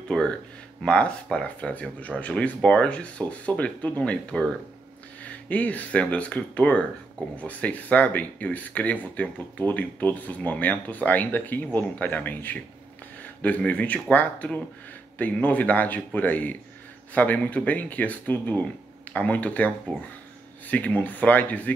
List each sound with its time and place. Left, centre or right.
0.1 s speech: centre